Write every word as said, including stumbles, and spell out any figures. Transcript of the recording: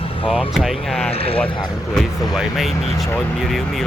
พร้อมใช้งานตัวถังสวยๆ ไม่มีชน มีริ้วมี